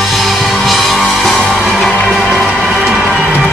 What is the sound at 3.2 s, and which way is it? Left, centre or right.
Music, centre.